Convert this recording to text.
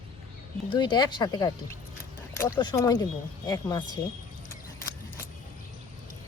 দুইটা একসাথে কাটি, কত সময় দিব এক মাছে।